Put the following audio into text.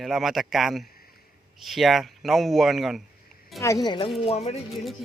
ดี๋ยวเรามาจัดการ เคลียร์น้องวัวกันก่อน ไอ้ที่ไหนแล้วงัวไม่ได้ยืนให้